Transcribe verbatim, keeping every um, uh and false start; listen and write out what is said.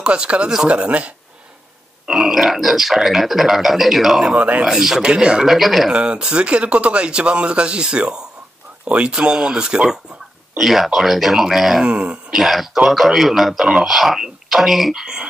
か力ですからね。うん、なんで力になってたかわかんないけど、でもね、まあ、一生懸命やるだけで。うん、続けることが一番難しいっすよ。いつも思うんですけど。いや、これでもね、うん、やっとわかるようになったのが、本当に。